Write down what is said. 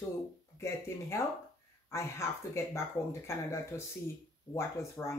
To get him help, I have to get back home to Canada to see what was wrong.